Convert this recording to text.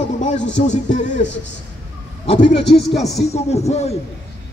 Mais os seus interesses. A Bíblia diz que assim como foi